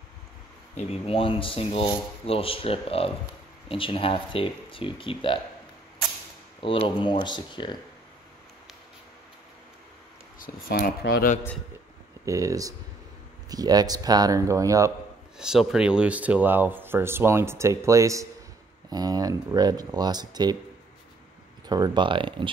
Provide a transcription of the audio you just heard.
Maybe one single little strip of 1.5 inch tape to keep that a little more secure. So the final product is the X pattern going up, still pretty loose to allow for swelling to take place, and red elastic tape covered by inch.